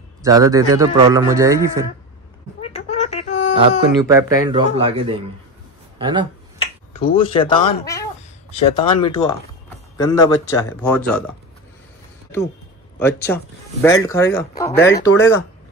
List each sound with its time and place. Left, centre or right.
0.2 s a man's voice: centre
2.6 s a sound: centre
4.0 s a man's voice: centre
6.9 s speech: centre
13.0 s speech: centre